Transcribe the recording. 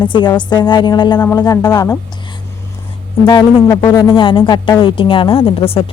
മാനസികാവസ്ഥയും കാര്യങ്ങളെല്ലാം നമ്മൾ കണ്ടതാണ്. എന്തായാലും നിങ്ങളെപ്പോലെ തന്നെ ഞാനും കട്ട വെയിറ്റിംഗ് ആണ്. അതിന്റെ റിസൾട്ട്.